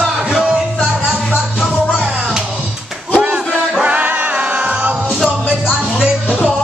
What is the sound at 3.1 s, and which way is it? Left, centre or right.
Music, right.